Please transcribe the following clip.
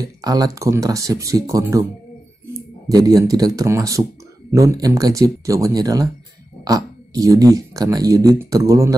Alat kontrasepsi kondom. Jadi yang tidak termasuk non MKJ jawabannya adalah A. IUD, karena IUD tergolong